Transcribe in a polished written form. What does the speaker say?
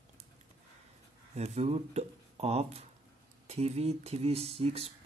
Root of 336.